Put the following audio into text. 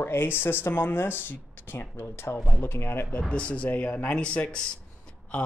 A system on this. You can't really tell by looking at it, but this is a 96.